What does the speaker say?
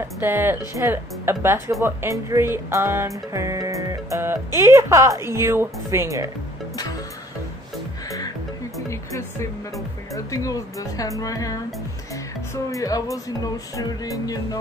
That she had a basketball injury on her EHU finger. You could say middle finger. I think it was this hand right here. So yeah, I was, you know, shooting, you know.